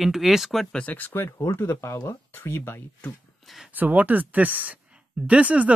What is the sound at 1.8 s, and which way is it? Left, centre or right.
Speech, left.